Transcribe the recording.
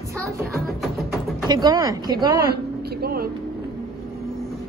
Told you I'm a Keep going. Keep going. Keep going.